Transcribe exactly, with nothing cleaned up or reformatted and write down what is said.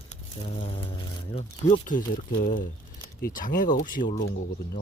자, 이런 부엽토에서 이렇게 이 장애가 없이 올라온 거거든요.